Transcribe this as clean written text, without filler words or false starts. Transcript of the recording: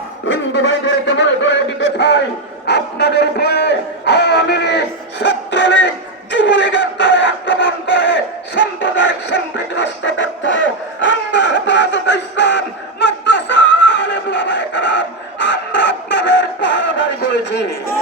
হিন্দু ভাইদেরকে মনে করে দিতে চাই, আপনাদের উপরে আওয়ামী লীগ, ছাত্রলীগ, যুবলীগের দ্বারা আক্রমণ করে সাম্প্রদায়িক সম্প্রীতি নষ্ট করত। আমরা হেফাজতে ইসলাম, মাদ্রাসা, আলেম উলামায়ে কেরাম, আমরা আপনাদের পাহারাদারি করেছি।